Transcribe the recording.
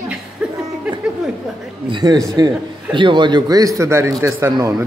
Io voglio questo dare in testa al nonno.